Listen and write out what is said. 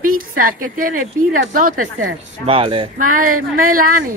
Pizza que tiene birra Doteser. Vale. Ma Melani.